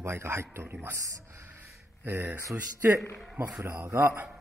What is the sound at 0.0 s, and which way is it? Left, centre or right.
Speech, right.